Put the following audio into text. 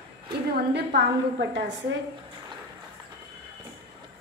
இது வந்து பாம்பு பட்டாசு.